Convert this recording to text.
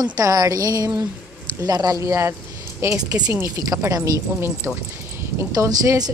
Contar la realidad es qué significa para mí un mentor. Entonces,